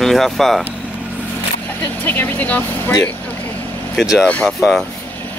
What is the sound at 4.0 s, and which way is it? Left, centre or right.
Speech, centre.